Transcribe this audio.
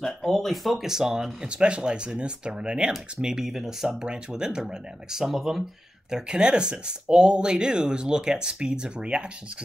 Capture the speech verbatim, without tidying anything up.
that all they focus on and specialize in is thermodynamics, maybe even a sub-branch within thermodynamics. Some of them, they're kineticists. All they do is look at speeds of reactions because